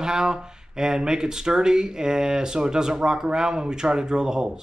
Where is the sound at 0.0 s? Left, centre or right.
Centre.